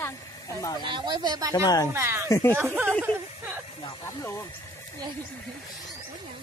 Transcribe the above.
Em mời anh. Quay phim Cảm ơn. Nè. Ngọt lắm luôn.